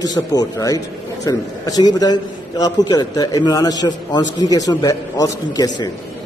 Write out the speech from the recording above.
To support, right, film. अच्छा, ये बताएं, आपको क्या लगता है, इमरान अशरफ ऑन स्क्रीन कैसे हैं, ऑफ स्क्रीन कैसे हैं?